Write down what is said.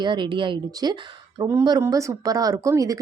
Ready ஆயிடுச்சு. ரொம்ப ரொம்ப சூப்பராக இருக்கும். இதுக்கு.